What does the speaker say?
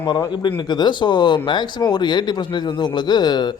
மரம் இப்படி நிற்குது. ஸோ மேக்ஸிமம் ஒரு 80% வந்து உங்களுக்கு.